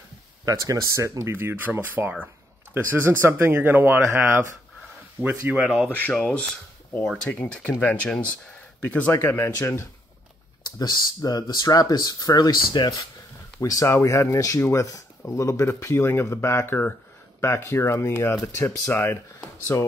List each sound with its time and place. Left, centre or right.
0.5 s speech: right
5.9 s speech: left
10.6 s speech: left
13.6 s speech: left